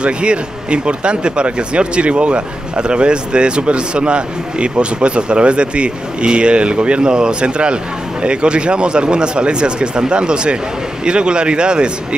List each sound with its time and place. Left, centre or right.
0.0 s speech: right